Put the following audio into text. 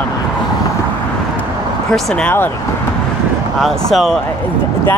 Personality. So that.